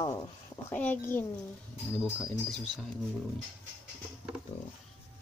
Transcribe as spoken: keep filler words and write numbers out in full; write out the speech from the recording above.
Oh, kayak gini. Ini dibukain tuh susah ini bulunya. Tuh.